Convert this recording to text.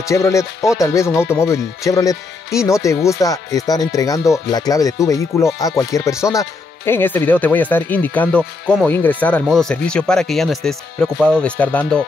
Chevrolet o tal vez un automóvil Chevrolet y no te gusta estar entregando la clave de tu vehículo a cualquier persona. En este video te voy a estar indicando cómo ingresar al modo servicio para que ya no estés preocupado de estar dando